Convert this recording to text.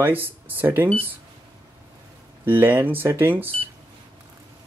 Device settings, LAN settings.